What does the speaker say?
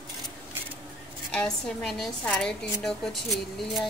ऐसे मैंने सारे टिंडों को छील लिया।